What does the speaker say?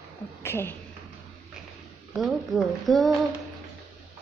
Ok. Go go go.